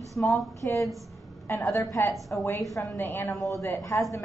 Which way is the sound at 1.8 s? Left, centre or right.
Left.